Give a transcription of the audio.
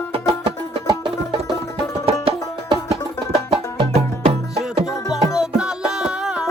সে তো বড় জ্বালা।